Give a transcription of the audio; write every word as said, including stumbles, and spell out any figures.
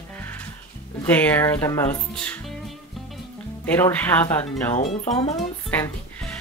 They're the most, they don't have a nose almost, and